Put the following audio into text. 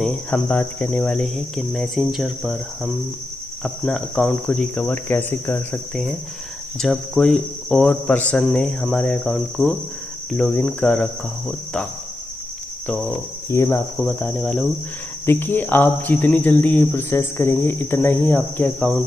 हम बात करने वाले हैं कि मैसेंजर पर हम अपना अकाउंट को रिकवर कैसे कर सकते हैं जब कोई और पर्सन ने हमारे अकाउंट को लॉगिन कर रखा हो तब। तो ये मैं आपको बताने वाला हूँ। देखिए, आप जितनी जल्दी ये प्रोसेस करेंगे इतना ही आपके अकाउंट।